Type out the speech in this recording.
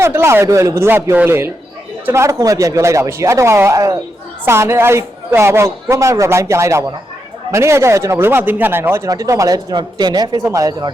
တလပဲတွေ့လို့ဘယ်သူကပြောလဲလို့ကျွန်တော်အဲ့တခုမှပြန်ပြောလိုက်တာပဲရှိအဲ့တော့ကတော့စာနဲ့အဲ့ဒီဟို comment reply ပြန်လိုက်တာပေါ့နော်မနေ့ကကျတော့ကျွန်တော်ဘလို့မှသိမခံနိုင်တော့ကျွန်တော် TikTok မှာလည်းကျွန်တော်တင်တယ် Facebook မှာလည်းကျွန်တော်။